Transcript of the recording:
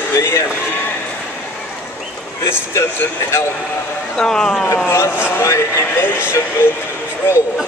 The end. This doesn't help. I've lost my emotional control.